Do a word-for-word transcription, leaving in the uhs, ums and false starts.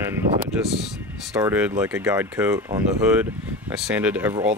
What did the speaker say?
And I just started like a guide coat on the hood. I sanded every, all